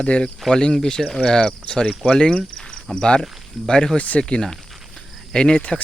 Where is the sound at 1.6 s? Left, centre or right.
Left.